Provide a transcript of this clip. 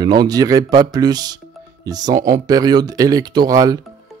Je n'en dirai pas plus. Ils sont en période électorale.